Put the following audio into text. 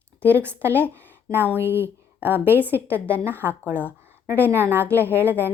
ತಿರುಗಿಸ್ತಲೇ ನಾವು ಈ ಬೇಯಿಸಿಟ್ಟದ್ದನ್ನು ಹಾಕ್ಕೊಳ್ಳುವ. ನೋಡಿ, ನಾನು ಆಗಲೇ ಹೇಳಿದೆ.